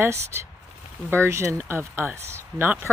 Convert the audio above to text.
Best version of us. Not